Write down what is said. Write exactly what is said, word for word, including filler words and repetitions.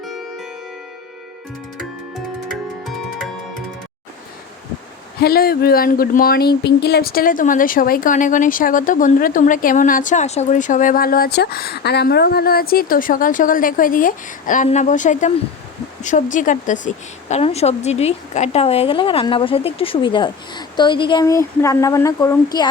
Hello everyone, good morning. Pinky লাইফস্টাইলে তোমাদের সবাইকে অনেক অনেক স্বাগত। বন্ধুরা, তোমরা কেমন আছো? আশা করি সবাই ভালো আছো, আর আমরাও ভালো আছি। তো সকাল সকাল দেখো এদিকে রান্না বসাইতাম, সবজি কাটতেছি, কারণ সবজি দুই কাটা হয়ে গেলে রান্না বসাইতে একটু সুবিধা হয়। তো ওইদিকে আমি রান্না বান্না করুম কি।